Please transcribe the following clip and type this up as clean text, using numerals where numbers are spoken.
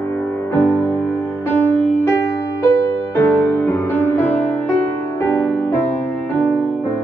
(no speech)